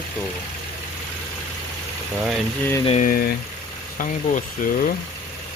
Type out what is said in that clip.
또 자, 엔진의 상부호스.